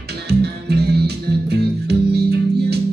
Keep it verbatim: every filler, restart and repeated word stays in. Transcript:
Now I may not be familiar.